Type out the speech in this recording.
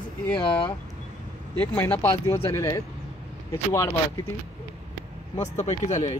1 महिना 5 दिवस झालेले आहेत. याची वाढ बघा किती मस्तपैकी झाली आहे.